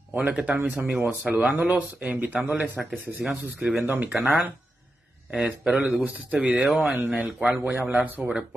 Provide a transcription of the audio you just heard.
Hola, ¿qué tal mis amigos? Saludándolos e invitándoles a que se sigan suscribiendo a mi canal. Espero les guste este video en el cual voy a hablar sobre